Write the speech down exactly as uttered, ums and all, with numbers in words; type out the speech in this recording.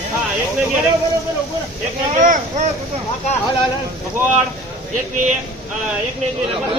હા, એક ને અગિયાર, એક ને અગિયાર, સોળ, એકવીસ, એક ને એકવીસ.